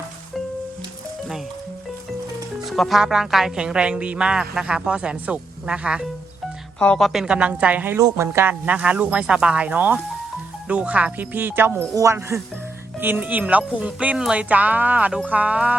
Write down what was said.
นี่ สุขภาพร่างกายแข็งแรงดีมากนะคะ พ่อแสนสุขนะคะ พ่อก็เป็นกำลังใจให้ลูกเหมือนกันนะคะ ลูกไม่สบายเนาะ ดูค่ะพี่ๆเจ้าหมูอ้วน กินอิ่มแล้วพุงปลิ้นเลยจ้าดูค่ะ